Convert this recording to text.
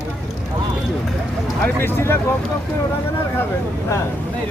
আর মিষ্টিটা গপ গপ করে ওঠাবেন আর খাবেন। হ্যাঁ।